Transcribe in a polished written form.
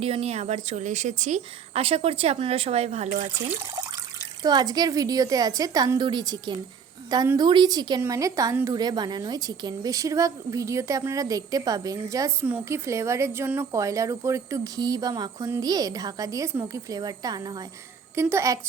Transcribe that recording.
Video নিয়ে আবার চলে এসেছি। আশা করছি আপনারা সবাই ভালো আছেন। তো আজকের ভিডিওতে আছে তান্দুরি চিকেন। তান্দুরি চিকেন মানে তান্দুরে বানানোই চিকেন। বেশিরভাগ ভিডিওতে আপনারা দেখতে পাবেন জাস্ট স্মোকি ফ্লেভারের জন্য কয়লার উপর একটু ঘি বা মাখন দিয়ে ঢাকা দিয়ে স্মোকি ফ্লেভারটা আনা হয়, কিন্তু।